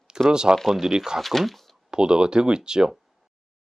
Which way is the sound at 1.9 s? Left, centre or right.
Right.